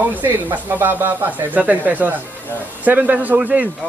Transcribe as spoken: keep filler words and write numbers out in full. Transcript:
Wholesale, mas mababa pa. seven Sa ten pesos. seven pesos sa wholesale.